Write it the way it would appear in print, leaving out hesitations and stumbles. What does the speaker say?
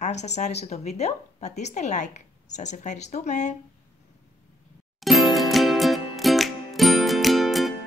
Αν σας άρεσε το βίντεο, πατήστε like. Σας ευχαριστούμε!